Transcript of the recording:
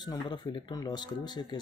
Number of electron loss କରିବ ସେ।